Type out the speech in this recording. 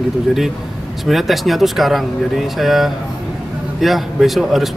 Gitu. Jadi sebenarnya tesnya tuh sekarang. Jadi saya ya besok harus.